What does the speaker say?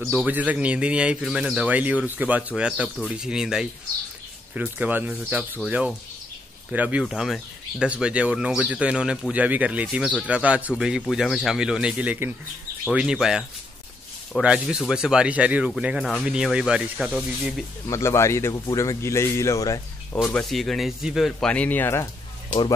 तो 2 बजे तक नींद ही नहीं आई, फिर मैंने दवाई ली और उसके बाद सोया, तब थोड़ी सी नींद आई। फिर उसके बाद मैं सोचा अब सो जाओ। फिर अभी उठा मैं 10 बजे, और 9 बजे तो इन्होंने पूजा भी कर ली थी। मैं सोच रहा था आज सुबह की पूजा में शामिल होने की, लेकिन हो ही नहीं पाया। और आज भी सुबह से बारिश आ रही है, रुकने का नाम ही नहीं है भाई बारिश का। तो अभी भी मतलब आ रही है, देखो पूरे में गीला ही गीला हो रहा है। और बस ये गणेश जी पे पानी नहीं आ रहा। और।